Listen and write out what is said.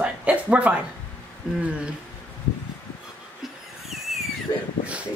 We're fine.